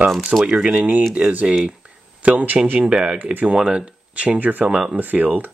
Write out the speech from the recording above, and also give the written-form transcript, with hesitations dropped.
So what you're going to need is a film changing bag if you want to change your film out in the field.